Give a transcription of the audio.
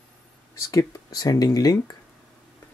Skip sending link.